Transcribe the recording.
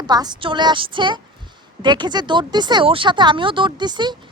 বাস চলে আসছে, দেখে যে দৌড় দিছে, ওর সাথে আমিও দৌড় দিছি।